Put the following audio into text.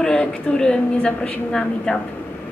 Który mnie zaprosił na meetup.